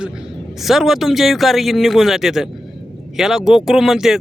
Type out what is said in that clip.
सर्व तुमचे विकार निघून जाते. ह्याला गोखरू म्हणते.